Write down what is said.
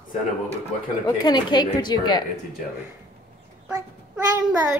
Senna, what kind of cake would you get? Auntie Jelly? Rainbow.